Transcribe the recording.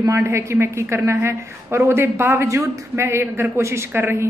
ڈیمانڈ ہے کہ میں کی کرنا ہے، اور اوہدے باوجود میں ایہہ اگر کوشش کر رہی۔